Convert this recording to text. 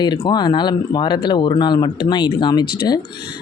இருக்கும். அதனால் வாரத்தில் ஒரு நாள் மட்டும்தான் இது காமிச்சிட்டு.